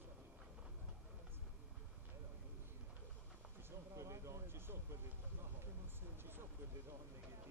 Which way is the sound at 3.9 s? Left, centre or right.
Right.